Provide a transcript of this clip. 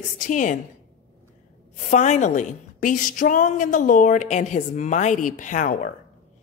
6:10. Finally, be strong in the Lord and his mighty power.